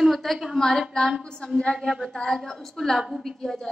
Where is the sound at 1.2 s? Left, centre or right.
Centre.